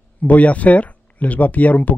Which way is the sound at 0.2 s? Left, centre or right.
Left.